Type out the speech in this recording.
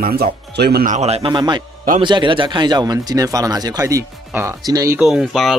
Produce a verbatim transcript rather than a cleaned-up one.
难找，所以我们拿回来慢慢卖。然后我们现在给大家看一下，我们今天发了哪些快递啊？今天一共发。